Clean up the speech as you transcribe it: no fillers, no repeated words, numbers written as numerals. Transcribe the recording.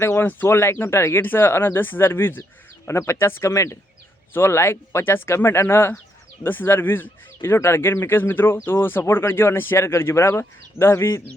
100 લાઇકનો target છે અને 10,000 views અને 50 comment. 100 like, 50 comment અને 10,000 વ્યૂઝ, એટલો ટાર્ગેટ મૂક્યો મિત્રો. તો સપોર્ટ કરજો અને શેર કરજો, બરાબર? 10 20.